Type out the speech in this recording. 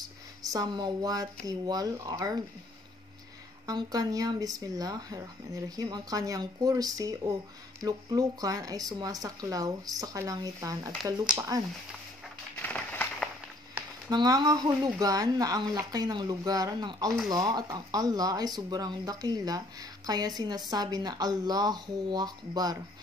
Samawati wal ard. Ang kanyang Bismillahirrahmanirrahim, ang kanyang kursi o luklukan ay sumasaklaw sa kalangitan at kalupaan. Nangangahulugan na ang laki ng lugar ng Allah at ang Allah ay sobrang dakila, kaya sinasabi na Allahu Akbar.